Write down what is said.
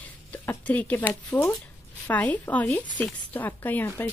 तो अब 3 के बाद 4, 5 और ये 6। तो आपका यहाँ पर।